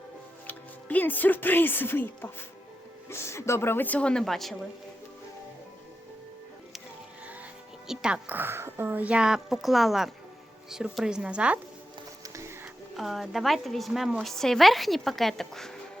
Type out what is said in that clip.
Блін, сюрприз випав. Добре, ви цього не бачили. І так, я поклала сюрприз назад. Давайте візьмемо ось цей верхній пакетик.